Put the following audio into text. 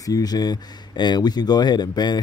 Fusion, and we can go ahead and banish.